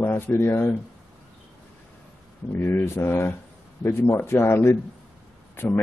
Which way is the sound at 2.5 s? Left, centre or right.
Left.